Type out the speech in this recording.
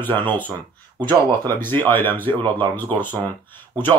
Üzərinə olsun. Uca Allah Teala bizi, ailəmizi, övladlarımızı qorusun. Uca.